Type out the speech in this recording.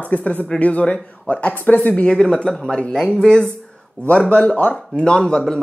किस तरह से प्रोड्यूस हो रहे हैं, और एक्सप्रेसिव बिहेवियर मतलब हमारी लैंग्वेज, वर्बल और नॉन वर्बल।